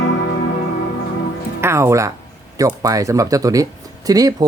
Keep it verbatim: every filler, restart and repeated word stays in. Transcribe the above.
เอาล่ะ จบไปสำหรับเจ้าตัวนี้ ทีนี้ผม